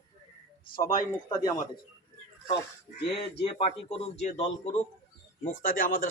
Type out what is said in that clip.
সবাই মুক্তাদি আমাদের, সব যে যে পার্টি করুক, যে দল করুক, মুক্তাদি আমাদের।